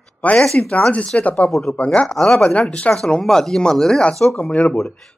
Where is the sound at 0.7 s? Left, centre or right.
Centre.